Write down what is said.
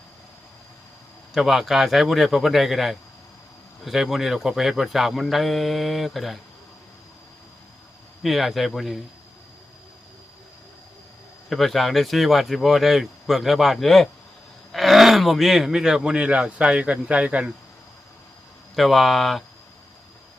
แต่ว่ากาใส่ผู้ใดไปบ่ได้ก็ได้ อาศัยหมู่นี้แล้วก็ไปเฮ็ดบ่สร้างมันได้ก็ได้ นี่อาศัยหมู่นี้ เฮ็ดบ่สร้างได้สี่วัดสิบ่ได้เปลืองไทบ้านเด้ บ่มี มีแต่หมู่นี้แหละใส่กันใส่กัน แต่ว่า